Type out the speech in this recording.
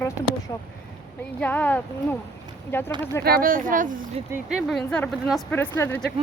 Просто був шок. Ну, я трохи злякалася. Треба зразу звідти йти, бо він зараз буде нас переслідувати, як.